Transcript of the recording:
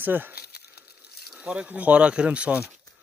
Qora Crimson.